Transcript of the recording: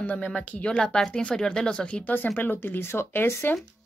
Cuando me maquillo la parte inferior de los ojitos siempre lo utilizo ese.